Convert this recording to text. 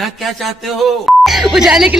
क्या चाहते हो? वो जाने के।